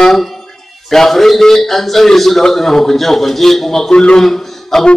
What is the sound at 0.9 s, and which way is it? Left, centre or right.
A man's voice, centre.